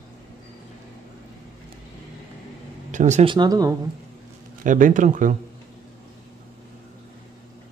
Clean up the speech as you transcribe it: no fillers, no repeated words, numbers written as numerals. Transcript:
Você não sente nada não, viu? É bem tranquilo.